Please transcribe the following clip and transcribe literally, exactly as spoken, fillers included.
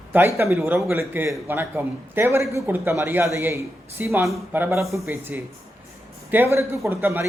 தாய் தமிழ் உறவுகளுக்கு வணக்கம். தேவருக்கு கொடுத்த மரியாதையை சீமான் பரபரப்பு பேச்சு. தேவருக்கு கொடுத்த மரியாதை.